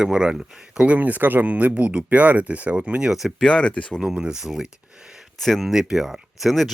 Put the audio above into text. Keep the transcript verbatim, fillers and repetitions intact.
Морально. Коли мені скажуть, не буду піаритися, от мені оце піаритись, воно мене злить. Це не піар, це не.